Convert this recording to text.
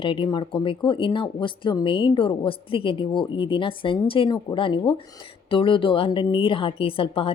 Ready ಮಾಡ್ಕೊಬೇಕು. ಇನ್ನು ಹೊಸ್ಲು, main door ಹೊಸ್ಲಿಗೆ ನೀವು ಈ ದಿನ ಸಂಜೆನೂ ಕೂಡ ನೀವು ತೊಳೆದು, ಅಂದರೆ ನೀರು ಹಾಕಿ ಸ್ವಲ್ಪ.